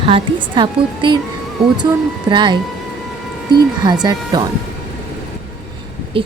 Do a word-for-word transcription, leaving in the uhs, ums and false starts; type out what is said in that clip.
হাতি স্থাপত্যের ওজন প্রায় তিন হাজার টন।